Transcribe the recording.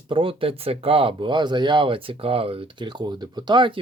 Про ТЦК була заява цікава від кількох депутатів.